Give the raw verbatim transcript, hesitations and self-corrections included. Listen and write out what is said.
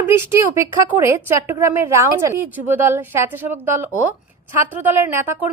বৃষ্টি উপেক্ষা করে চট্টগ্রামের রাউজানে যুবদল, স্বেচ্ছাসেবক দল ও ছাত্রদলের নেতাকর্মী।